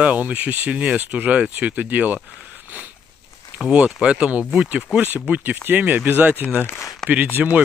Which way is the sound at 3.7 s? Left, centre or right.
Centre.